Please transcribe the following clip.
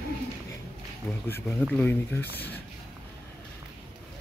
Bagus banget loh ini guys.